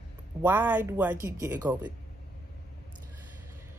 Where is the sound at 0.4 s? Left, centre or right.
Centre.